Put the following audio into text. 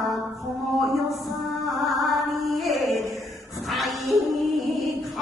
このよさに深い。